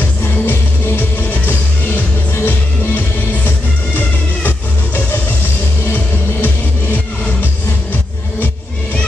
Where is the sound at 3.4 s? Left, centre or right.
Left.